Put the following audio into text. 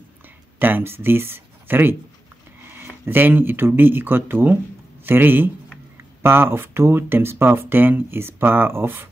times this 3. Then it will be equal to 3 power of 2 times power of 10 is power of